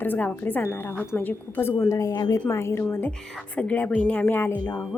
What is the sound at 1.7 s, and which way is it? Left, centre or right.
A woman's voice, left.